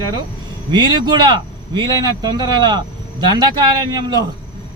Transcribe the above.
వీరికి కూడా వీలైన తొందరగా దండకారణ్యంలో.